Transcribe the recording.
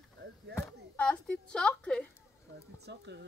هستی، هستی. هستی چاقه. هستی چاقه.